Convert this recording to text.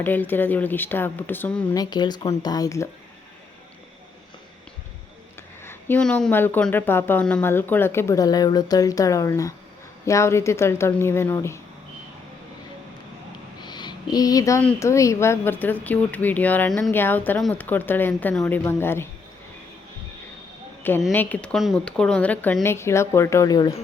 ಹೇಳ್ತಿರೋದು ಇವಳಿಗೆ ಇಷ್ಟ ಆಗ್ಬಿಟ್ಟು ಸುಮ್ಮನೆ ಕೇಳಿಸ್ಕೊಳ್ತಾ ಇದ್ಲು. ಇವನು ಹೋಗಿ ಮಲ್ಕೊಂಡ್ರೆ ಪಾಪ ಅವನ್ನ ಮಲ್ಕೊಳ್ಳೋಕ್ಕೆ ಬಿಡಲ್ಲ ಇವಳು, ತಳ್ತಾಳೆ ಅವಳನ್ನ. ಯಾವ ರೀತಿ ತಳ್ತಾಳೆ ನೀವೇ ನೋಡಿ. ಇದಂತೂ ಇವಾಗ ಬರ್ತಿರೋದು ಕ್ಯೂಟ್ ವೀಡಿಯೋ. ಅವ್ರ ಅಣ್ಣನಿಗೆ ಯಾವ ಥರ ಮುತ್ತು ಕೊಡ್ತಾಳೆ ಅಂತ ನೋಡಿ ಬಂಗಾರಿ. ಕೆನ್ನೆ ಕಿತ್ಕೊಂಡು ಮುತ್ತು ಕೊಡು ಅಂದರೆ ಕಣ್ಣೆ ಕೀಳಕ್ಕೆ ಹೊರಟವಳು ಇವಳು.